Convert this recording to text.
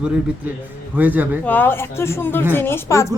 ভরির ভিতরে হয়ে যাবে। ওয়াও, এত সুন্দর জিনিস 5।